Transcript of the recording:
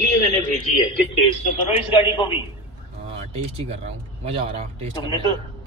मैंने भेजी है कि टेस्ट तो करो इस गाड़ी को भी। हाँ टेस्ट ही कर रहा हूँ, मजा आ रहा टेस्ट। तुमने तो।